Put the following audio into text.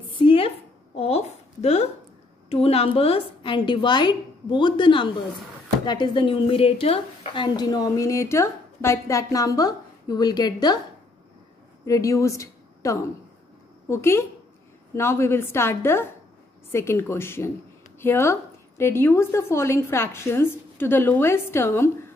HCF of the two numbers and divide both the numbers, that is the numerator and denominator, by that number, you will get the reduced term. Okay, now we will start the second question. Here, reduce the following fractions to the lowest term.